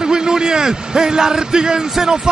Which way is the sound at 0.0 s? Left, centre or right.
Right.